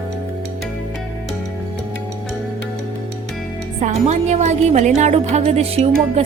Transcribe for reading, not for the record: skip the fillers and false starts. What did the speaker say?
ಸಾಮಾನ್ಯವಾಗಿ ಮಲೆನಾಡು ಭಾಗದ ಶಿವಮೊಗ್ಗ.